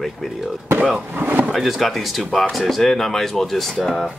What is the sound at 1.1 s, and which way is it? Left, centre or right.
Speech, right.